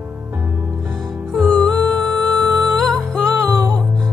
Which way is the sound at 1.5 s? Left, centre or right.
Centre.